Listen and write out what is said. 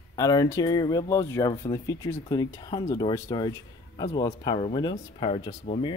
At our interior, we have loads of driver-friendly features, including tons of door storage, as well as power windows, power adjustable mirrors.